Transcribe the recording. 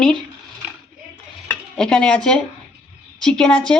এখানে আছে চিকেন আছে।